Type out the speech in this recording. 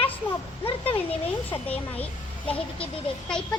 Flash mob, നൃത്തം എന്നിവയും ശ്രദ്ധേയമായി. ലഹരിക്കെതിരെ കയ്പ.